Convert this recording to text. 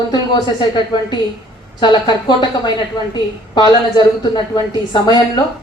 గొంతులు కోసేసేటటువంటి చాలా కర్కోటకమైనటువంటి పాలన జరుగుతున్నటువంటి సమయంలో.